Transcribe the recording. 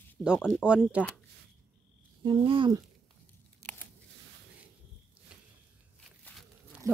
ดอกอ่อนๆ จ้ะ งามๆ